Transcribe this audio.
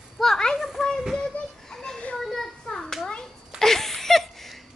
Well, I can play music and then you know the song, right?